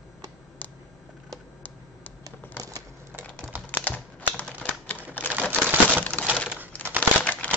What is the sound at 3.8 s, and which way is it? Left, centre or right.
Typing, centre.